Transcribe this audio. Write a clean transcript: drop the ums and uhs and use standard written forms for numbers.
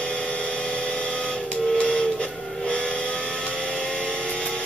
(no speech)